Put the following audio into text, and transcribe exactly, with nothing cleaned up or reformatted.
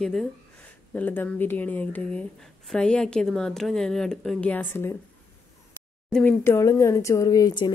ഇത് നല്ല ദം ബിരിയാണി ആയിട്ട് ഫ്രൈ ആക്കിയത് മാത്രം ഞാൻ ഗ്യാസിൽ. ഇത് മിനിറ്റോളം ഞാൻ ചോറ് വേവിച്ചതിന്.